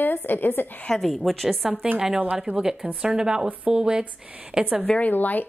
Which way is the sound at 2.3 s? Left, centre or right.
Centre.